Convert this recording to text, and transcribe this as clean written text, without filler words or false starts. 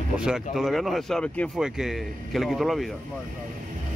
O sea, todavía no se sabe quién fue que le quitó la vida. No se sabe.